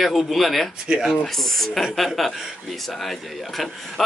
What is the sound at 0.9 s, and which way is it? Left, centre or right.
Speech, centre.